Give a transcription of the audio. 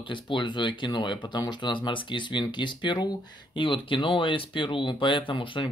Используя киноа, потому что у нас морские свинки из Перу, и вот киноа из Перу, поэтому что-нибудь.